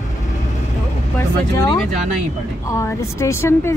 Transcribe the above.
तो ऊपर से तो मजबूरी जाओ में जाना ही पड़ेगा। और स्टेशन पे।